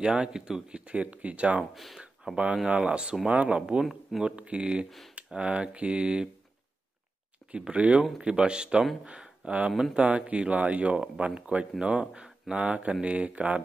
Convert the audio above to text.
Ïa kitu ki thied ki jaw. Haba nga la sumar la bun ngut ki briew kiba shitom, mynta ki la ïoh ban koit noh na kane ka.